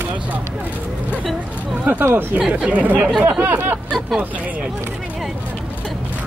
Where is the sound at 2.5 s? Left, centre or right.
Centre.